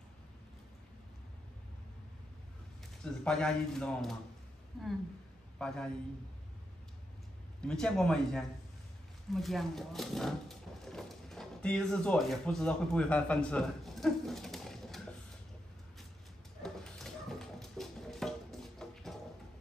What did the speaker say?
这是8加1，知道吗？嗯。 8加1，你们见过吗？以前？没见过。啊，第一次做也不知道会不会翻车。